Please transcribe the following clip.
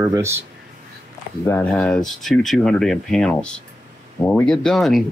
Service that has two 200 amp panels. When we get done,